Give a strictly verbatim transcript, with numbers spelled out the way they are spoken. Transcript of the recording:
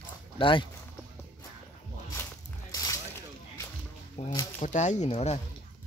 Đây. Ồ, có trái gì nữa đây?